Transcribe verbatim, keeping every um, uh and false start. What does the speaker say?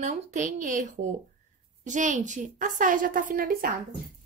Não tem erro. Gente, a saia já tá finalizada.